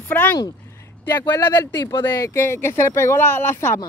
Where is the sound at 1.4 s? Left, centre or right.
Left.